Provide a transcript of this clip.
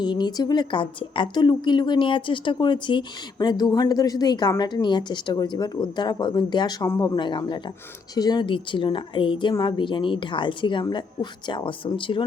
নিয়ে নিয়েছে বলে কাঁদছে। এত লুকিয়ে লুকিয়ে নেওয়ার চেষ্টা করেছি, মানে 2 ঘন্টা ধরে শুধু এই গামলাটা নেওয়ার চেষ্টা করেছি, বাট ওর দ্বারা দেওয়া সম্ভব নয় গামলাটা, সেজন্য দিচ্ছিল না। আর এই যে মা বিরিয়ানি ঢালছে গামলা, উফ যা অসম ছিল।